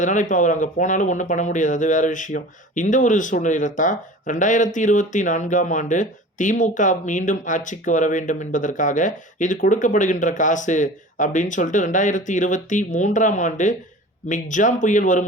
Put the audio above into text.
அதனால் இப்போ அவர் அங்கே போனாலும் ஒன்றும் பண்ண முடியாது, அது வேறு விஷயம். இந்த ஒரு சூழ்நிலையில தான் 2024ஆம் ஆண்டு திமுக மீண்டும் ஆட்சிக்கு வர வேண்டும் என்பதற்காக இது கொடுக்கப்படுகின்ற காசு அப்படின்னு சொல்லிட்டு 2023ஆம் ஆண்டு மிக்ஜாம் புயல் வரும்.